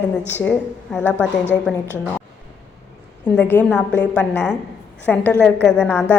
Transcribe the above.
இருந்துச்சு. அதெல்லாம் பார்த்து என்ஜாய் பண்ணிகிட்ருந்தோம். இந்த கேம் நான் ப்ளே பண்ணேன். சென்டரில் இருக்கிறத நான் தான்.